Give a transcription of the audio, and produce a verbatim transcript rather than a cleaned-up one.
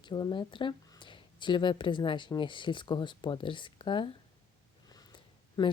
Кілометра. Цільове призначення сільськогосподарська.